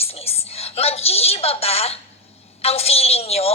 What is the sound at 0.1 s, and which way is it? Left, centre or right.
Whispering, left.